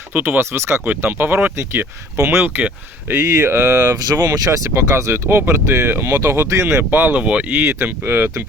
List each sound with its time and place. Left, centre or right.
0.1 s speech: right
1.5 s speech: right
3.2 s speech: right
4.4 s speech: right
6.9 s speech: right